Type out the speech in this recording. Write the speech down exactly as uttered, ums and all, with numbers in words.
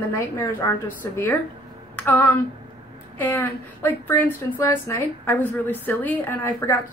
The nightmares aren't as severe. Um, and like for instance, last night I was really silly and I forgot to